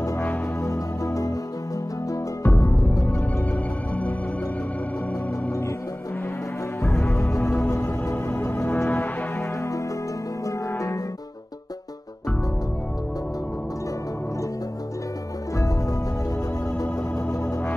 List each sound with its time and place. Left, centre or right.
0.6 s music: left
2.4 s music: left
6.9 s music: centre
7.3 s music: left
16.7 s organ: left